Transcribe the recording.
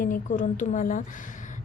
जेणेकरून तुम्हाला.